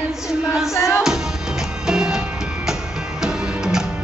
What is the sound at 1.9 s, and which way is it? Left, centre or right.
Music, centre.